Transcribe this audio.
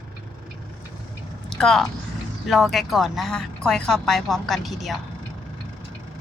ก็ รอแกก่อนนะคะ ค่อยเข้าไปพร้อมกันทีเดียว